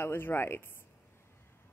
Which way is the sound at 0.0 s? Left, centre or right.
Left.